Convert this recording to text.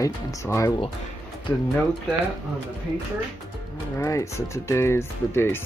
And so I will denote that on the paper. All right, so today is the day